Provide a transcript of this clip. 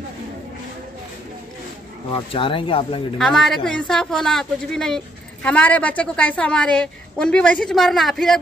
तो आप चाह रहे हैं कि आप लोग हमारे को इंसाफ होना, कुछ भी नहीं। हमारे बच्चे को कैसा मारे, उन भी वैसे मरना फिर।